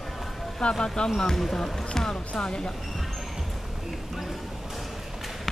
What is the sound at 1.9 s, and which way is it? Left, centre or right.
Basketball bounce, centre.